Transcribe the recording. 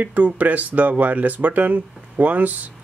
To press the wireless button once.